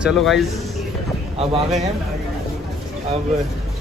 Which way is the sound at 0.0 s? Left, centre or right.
Centre.